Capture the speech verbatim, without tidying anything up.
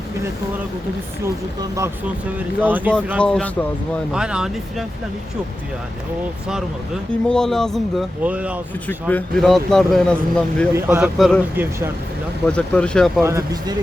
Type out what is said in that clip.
Millet olarak otobüs yolculuklarında aksiyon severiz. Ani Biraz daha kaos fren filan. lazım aynen. Aynen, ani fren filan hiç yoktu yani. O sarmadı. Bir mola lazımdı. O lazım. Küçük bir, bir rahatlardı en azından bir, Bir bacakları ayaklarımız gevşerdi filan. bacakları şey yapardık. Aynen, biz nereye